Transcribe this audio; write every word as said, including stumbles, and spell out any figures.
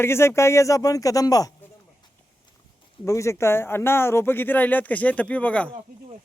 गाडगे साहेब, काय घ्यायचं आपण? कदंबा बघू शकताय. अण्णा, रोपं किती राहिल्यात, कशी आहे थप्पी बघा.